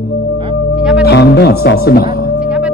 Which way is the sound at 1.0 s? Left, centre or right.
Left.